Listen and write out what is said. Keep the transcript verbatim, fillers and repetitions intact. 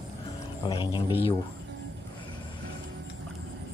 แรงยังดีอยู่